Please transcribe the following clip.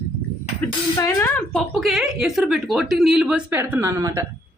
ఇప్పుడు దీనిపైన పప్పుకి ఎసురు పెట్టుకో, ఒట్టికి నీళ్ళు పోసి పెడుతున్నాను అనమాట.